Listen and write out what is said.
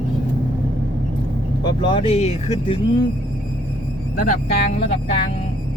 ป๊อบล้อได้ขึ้นถึง ระดับกลางระดับกลาง